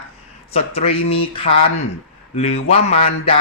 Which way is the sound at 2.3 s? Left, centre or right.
Centre.